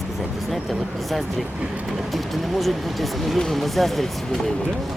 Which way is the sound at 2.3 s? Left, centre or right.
Centre.